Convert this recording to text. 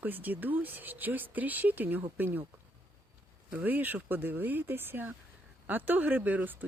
Ось дідусь, щось тріщить у нього пеньок. Вийшов подивитися, а то гриби ростуть.